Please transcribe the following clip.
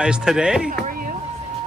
Guys, today. How are you?